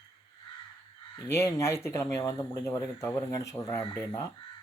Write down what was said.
ஏன் ஞாயிற்றுக்கிழமையை வந்து முடிஞ்ச வரைக்கும் தவறுங்கன்னு சொல்கிறேன் அப்படின்னா,